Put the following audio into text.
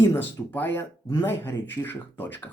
І наступає в найгарячіших точках.